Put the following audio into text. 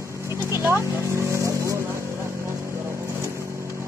Itu kilo?